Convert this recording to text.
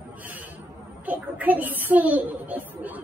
結構苦しいですね。